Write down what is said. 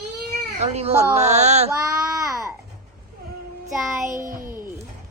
เอารีโมทมา บอกว่า ใจ